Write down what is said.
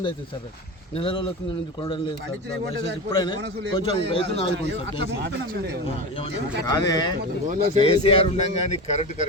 అవుతుంది సార్. నెల రోజుల కింద నుంచి కొనడం లేదు సార్. దయచేసి ఇప్పుడైనా కొంచెం రైతులను ఆదుకోండి సార్ దయచేసి. అదే కేసీఆర్ ఉండగానే కరెంట్.